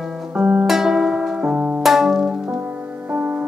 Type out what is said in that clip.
(no speech)